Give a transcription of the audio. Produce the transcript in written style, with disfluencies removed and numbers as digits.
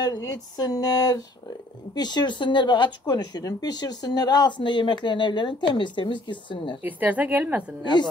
İçsinler, pişirsinler. Ben açık konuşuyorum. Pişirsinler, alsınlar yemeklerini evlerine, temiz temiz gitsinler. İsterse gelmesin. Ne yapalım?